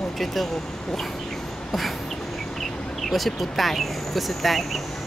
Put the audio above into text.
我觉得我是不带，不是带。